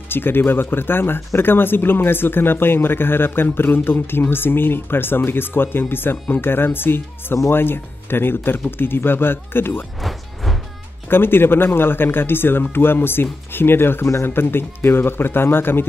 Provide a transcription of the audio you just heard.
Jika di babak pertama, mereka masih belum menghasilkan apa yang mereka harapkan, beruntung di musim ini Barca memiliki skuad yang bisa menggaransi semuanya, dan itu terbukti di babak kedua. Kami tidak pernah mengalahkan Cadiz dalam dua musim. Ini adalah kemenangan penting. Di babak pertama kami